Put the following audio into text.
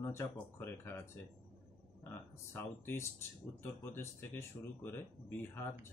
নিম্নচাপ অক্ষরেখা আছে সাউথ ইস্ট উত্তরপ্রদেশ থেকে শুরু করে বিহার।